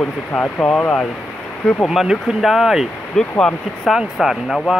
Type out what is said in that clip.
คนสุดท้ายเพราะอะไร คือผมมานึกขึ้นได้ด้วยความคิดสร้างสรรค์นะว่า